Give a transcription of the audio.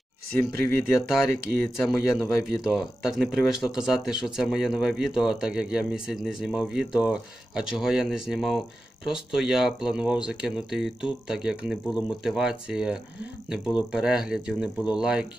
Всім привіт, я Тарік, і це моє нове відео. Так не привично казати, що це моє нове відео, так як я місяць не знімав відео. А чого я не знімав? Просто я планував закинути YouTube, так як не було мотивації, не було переглядів, не було лайків.